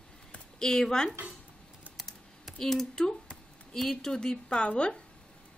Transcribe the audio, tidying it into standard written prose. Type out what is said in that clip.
A1 into e to the power.